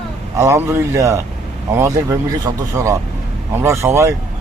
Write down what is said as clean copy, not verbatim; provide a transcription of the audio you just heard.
আলহামদুলিল্লাহ, আমাদের ফ্যামিলির সদস্যরা আমরা সবাই।